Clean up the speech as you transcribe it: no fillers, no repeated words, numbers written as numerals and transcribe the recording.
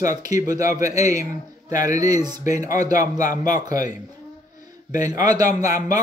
Of Kibbud Av V'Eim, that it is Bein Adam Lamakoim. Bein Adam.